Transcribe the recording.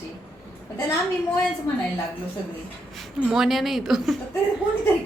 मग त्याला आम्ही मोयाच म्हणायला लागलो सगळे. मोन्या नाही तो. तर ते कोणीतरी.